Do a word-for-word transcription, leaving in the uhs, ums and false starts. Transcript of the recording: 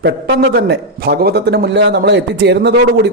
പെട്ടെന്ന് തന്നെ ഭാഗവതത്തിന് മുന്നിൽ നമ്മൾ എത്തിച്ചേരുന്നതോടുകൂടി.